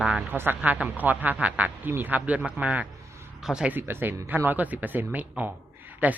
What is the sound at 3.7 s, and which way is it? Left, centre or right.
Speech, right.